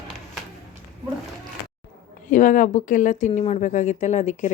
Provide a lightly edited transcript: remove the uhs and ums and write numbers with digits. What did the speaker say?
ಇವಾಗ ಹಬ್ಬಕ್ಕೆಲ್ಲ ತಿಂಡಿ ಮಾಡಬೇಕಾಗಿತ್ತಲ್ಲ, ಅದಕ್ಕೆ.